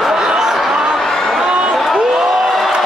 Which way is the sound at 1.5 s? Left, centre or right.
Centre.